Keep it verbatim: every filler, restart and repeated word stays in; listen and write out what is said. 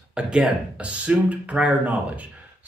Again, assumed prior knowledge.